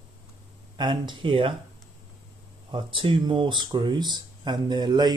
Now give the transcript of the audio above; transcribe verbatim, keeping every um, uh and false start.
And here are two more screws, and they're labelled.